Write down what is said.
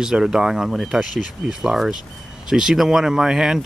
That are dying on when they touch these flowers. So you see the one in my hand?